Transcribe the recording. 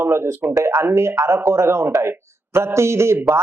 చూసుకుంటే అన్ని అరకొరగా ఉంటాయి. ప్రతిదీ.